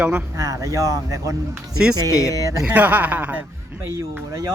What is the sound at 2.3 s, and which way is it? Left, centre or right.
Speech, right.